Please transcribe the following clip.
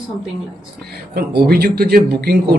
Something লাগছে। অভিযুক্ত যে বুকিং।